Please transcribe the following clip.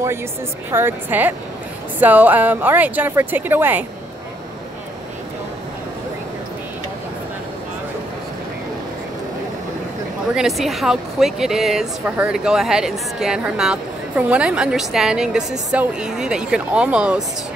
More uses per tip. So, all right, Jennifer, take it away. We're gonna see how quick it is for her to go ahead and scan her mouth. From what I'm understanding, this is so easy that you can almost